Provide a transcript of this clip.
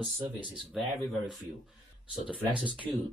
Surface is very, very few. So the FlexXQ